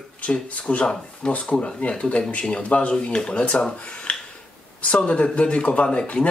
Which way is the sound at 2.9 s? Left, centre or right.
Left.